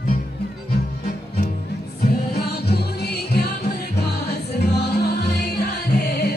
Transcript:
Săracul îi cheamă în casă, vai, dale.